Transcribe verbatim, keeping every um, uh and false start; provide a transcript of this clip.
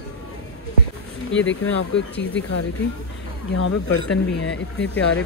ये देखिए, मैं आपको एक चीज़ दिखा रही थी, यहाँ पे बर्तन भी हैं इतने प्यारे।